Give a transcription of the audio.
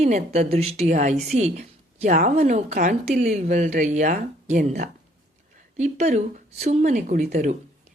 ನತ್ತ ದೃಷ್ಟಿ ಹಾಯಿಸಿ, ಯಾವನೂ ಕಾಣ್ತಿಲ್ಲಿಲ್ವಲ್ರಯ್ಯ ಎಂದ. ಇಬ್ಬರು ಸುಮ್ಮನೆ ಕುಳಿತರು.